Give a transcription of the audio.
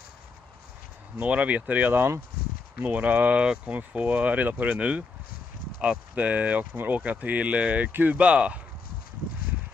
Några vet det redan. Några kommer få reda på det nu. Att jag kommer åka till Kuba.